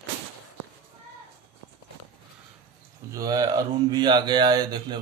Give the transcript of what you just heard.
जो है अरुण भी आ गया है देखने।